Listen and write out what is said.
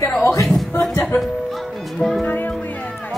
Karaoke. Charot. Kaya mo yan.